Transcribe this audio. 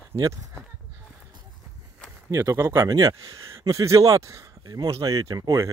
Нет? Нет, только руками. Не, ну физилат можно этим. Ой,